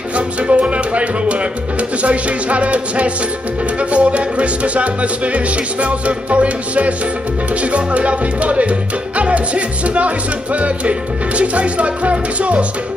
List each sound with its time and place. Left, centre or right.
0.1 s speech: right
3.9 s music: right